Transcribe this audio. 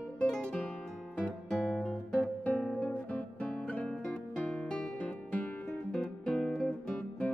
(no speech)